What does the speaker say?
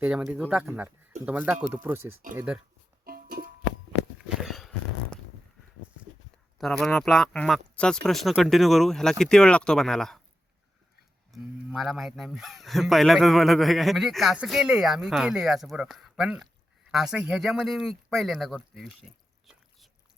त्याच्यामध्ये तो टाकणार आणि तुम्हाला दाखवतो प्रोसेस. इधर. तर आपण आपला मागचाच प्रश्न कंटिन्यू करू. ह्याला किती वेळ लागतो बनायला? मला माहित नाही. पहिल्यांदाच बनत आहे काय? म्हणजे असं केले आम्ही, केले असं बरोबर, पण असं ह्याच्यामध्ये मी पहिल्यांदा करतोय विषय.